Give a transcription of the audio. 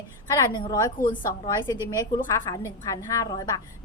ขนาด 100คูณ200เซนติเมตรคุณลูกค้าขา1,500 บาท